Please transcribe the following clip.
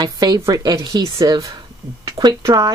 My favorite adhesive, QuickDry.